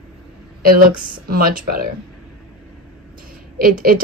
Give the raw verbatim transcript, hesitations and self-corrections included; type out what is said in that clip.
It looks much better. It, it